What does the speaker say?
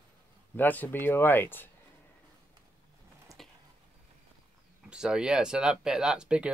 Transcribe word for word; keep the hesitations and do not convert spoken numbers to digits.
That should be alright. So yeah, so that bit, that's bigger.